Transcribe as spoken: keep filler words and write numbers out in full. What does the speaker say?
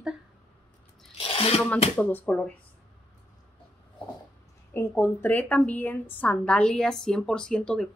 Muy románticos los colores. Encontré también sandalias cien por ciento de